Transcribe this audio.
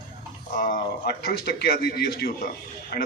28% आधी GST होता आणि.